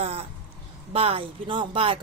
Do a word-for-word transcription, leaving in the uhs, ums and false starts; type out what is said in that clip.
บ่ายพี่น้องบ่าย.